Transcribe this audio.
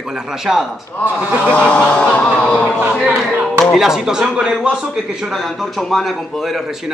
Con las rayadas. Y la situación con el guaso, que es que yo era la antorcha humana con poderes recién